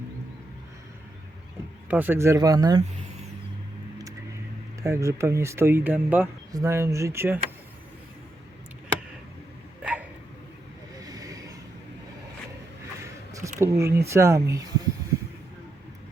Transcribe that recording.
Pasek zerwany. Także pewnie stoi dęba, znając życie. Co z podłużnicami?